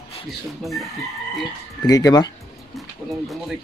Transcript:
Lisod man. Pigay ka ba? Kunong kamo.